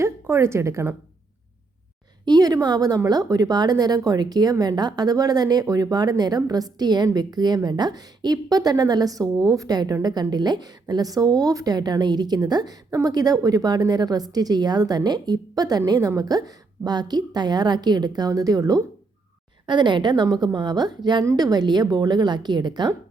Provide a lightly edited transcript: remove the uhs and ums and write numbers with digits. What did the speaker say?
കുഴച്ചെടുക്കണം. ഈ ഒരു മാവ് നമ്മൾ ഒരുപാട് നേരം കുഴയ്ക്കുകയും വേണ്ട, അതുപോലെ തന്നെ ഒരുപാട് നേരം റെസ്റ്റ് ചെയ്യാൻ വെക്കുകയും വേണ്ട. ഇപ്പം തന്നെ നല്ല സോഫ്റ്റ് ആയിട്ടുണ്ട്, കണ്ടില്ലേ? നല്ല സോഫ്റ്റ് ആയിട്ടാണ് ഇരിക്കുന്നത്. നമുക്കിത് ഒരുപാട് നേരം റെസ്റ്റ് ചെയ്യാതെ തന്നെ ഇപ്പം തന്നെ നമുക്ക് ബാക്കി തയ്യാറാക്കി എടുക്കാവുന്നതേ ഉള്ളൂ. അതിനായിട്ട് നമുക്ക് മാവ് രണ്ട് വലിയ ബോളുകളാക്കി എടുക്കാം.